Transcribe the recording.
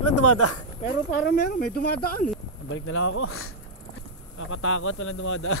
Walang dumadaan. Pero parang meron, may dumadaan eh. Balik na lang ako. Kakatakot, walang dumadaan.